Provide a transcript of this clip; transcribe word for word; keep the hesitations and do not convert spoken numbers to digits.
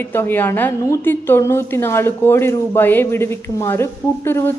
தொகையான நூற்று தொண்ணூற்று நாலு கோடி ரூபாயை விடுவிக்குமாறு கூட்டுறவு.